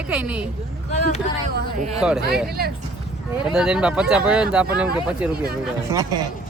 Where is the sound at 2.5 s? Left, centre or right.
Right.